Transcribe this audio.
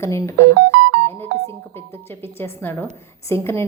నిండు కదా. మా ఆయన అయితే సింక్ పెద్దగా చేపించేస్తున్నాడు. సింక్ నిండు.